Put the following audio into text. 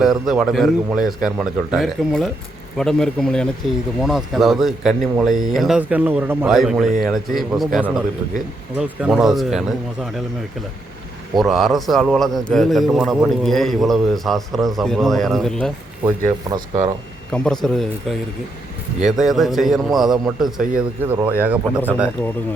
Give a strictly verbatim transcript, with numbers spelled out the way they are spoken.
இருந்து வடமேற்கு மூலையை ஸ்கேன் பண்ண சொல்லிட்டாங்க. மேற்கு மூலை, வடமேற்கு மூலை இணைச்சி இது மூணாவது ஸ்கேன். அதாவது கன்னி மூலையையும் ரெண்டாவது ஸ்கேனில் ஒரு இடம் வாயு மூலையையும் இணைச்சி இப்போ ஸ்கேன் நடந்துகிட்டு இருக்கு. முதல் ஸ்கேன் மூணாவது ஸ்கேனு. மோசம், அடையாளமே வைக்கல. ஒரு அரசு அலுவலகம் க- கட்டுமான பணிக்கே இவ்வளவு சாஸ்திரம், சம்பிரதாயம், தெரியல. பூஜை புனஸ்காரம், கம்ப்ரஸர் இருக்குது. எதை எதை செய்யணுமோ அதை மட்டும் செய்யறதுக்கு இது ரொ- ஏகப்பட்ட தடை. மோட்டர் ஓடுங்க.